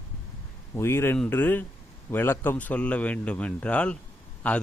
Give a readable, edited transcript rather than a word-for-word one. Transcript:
உயிரென்று விளக்கம் சொல்ல வேண்டுமென்றால்.